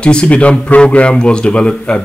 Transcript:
Tcpdump program was developed at